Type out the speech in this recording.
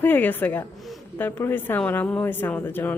হয়ে গেছে গা। তারপর হয়েছে আমার আম্মা হয়েছে আমাদের জন্য।